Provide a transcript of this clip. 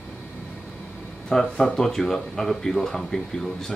它多久了？那个 pillow humping pillow，this one.